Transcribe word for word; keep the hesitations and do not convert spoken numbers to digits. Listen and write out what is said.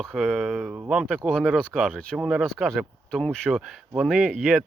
Е, вам такого не розкаже. Чому не розкаже? Тому що вони є.